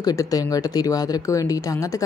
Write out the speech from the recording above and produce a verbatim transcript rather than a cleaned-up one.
കെട്ടിത്തരും കേട്ടോ തിരുവാതിരക്ക് വേണ്ടിയിട്ട്. അങ്ങനത്തെ.